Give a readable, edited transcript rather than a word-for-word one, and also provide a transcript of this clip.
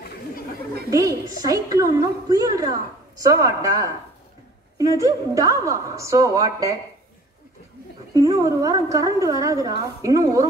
டேய், சைக்ளோன்னா புயல்டா. சோ வாட்டா? என்னது டாவா? So what? இன்னும் ஒரு வாரம் கரண்ட் வராதுடா. இன்னும் ஒரு